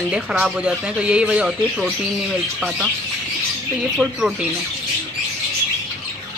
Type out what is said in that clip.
अंडे ख़राब हो जाते हैं, तो यही वजह होती है प्रोटीन नहीं मिल पाता। तो ये फुल प्रोटीन है।